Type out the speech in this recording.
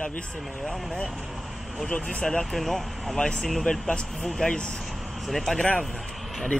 C'est meilleur, mais aujourd'hui ça a l'air que non. On va essayer une nouvelle place pour vous, guys. Ce n'est pas grave. Il y a des